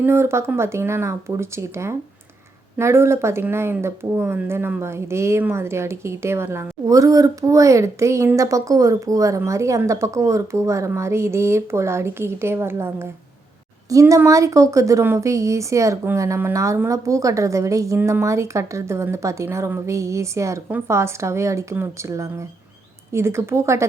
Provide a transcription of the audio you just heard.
இன்னொரு பக்கம் பார்த்திங்கன்னா நான் பிடிச்சிக்கிட்டேன். நடுவில் பார்த்திங்கன்னா இந்த பூவை வந்து நம்ம இதே மாதிரி அடுக்கிக்கிட்டே வரலாங்க. ஒரு ஒரு பூவாக எடுத்து இந்த பக்கம் ஒரு பூ வர மாதிரி, அந்த பக்கம் ஒரு பூ வர மாதிரி இதே போல் அடுக்கிக்கிட்டே வரலாங்க. இந்த மாதிரி கோக்குறது ரொம்பவே ஈஸியாக இருக்குங்க. நம்ம நார்மலாக பூ கட்டுறதை விட இந்த மாதிரி கட்டுறது வந்து பார்த்திங்கன்னா ரொம்பவே ஈஸியாக இருக்கும். ஃபாஸ்ட்டாகவே அடுக்கி முடிச்சிடலாங்க. இதுக்கு பூ கட்ட